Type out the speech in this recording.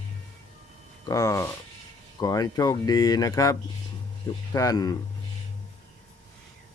ก็ ขอให้โชคดีนะครับ ทุกท่าน